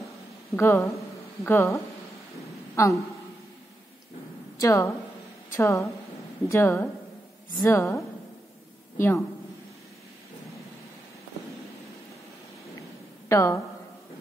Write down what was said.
ગ, ઘ, ङ, ચ, છ, જ, ઝ, ય, ટ.